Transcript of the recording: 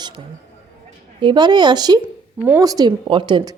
এবারে আসি most important.